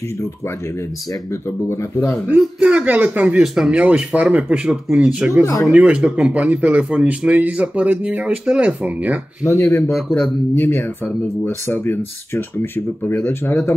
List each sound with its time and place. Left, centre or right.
2.3 s a man's voice: centre
3.5 s speech: centre
3.8 s a man's voice: right
9.5 s speech: left